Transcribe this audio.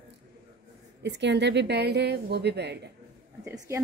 इसके अंदर भी बेल्ट है, वो भी बेल्ट है। अच्छा, इसके।